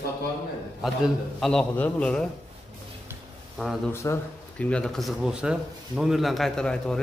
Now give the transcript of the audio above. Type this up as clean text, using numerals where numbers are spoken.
Sotib olinmaydi. Adil alohida bular. Mana do'stlar, kimgadir qiziq bo'lsa, nomerlarni qaytarib aytib yuboray.